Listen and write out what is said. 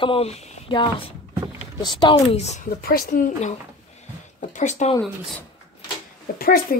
Come on, guys. The Stonies. The Preston, no. The Prestonians. The Preston.